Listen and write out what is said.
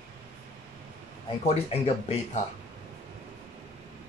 And call this angle beta.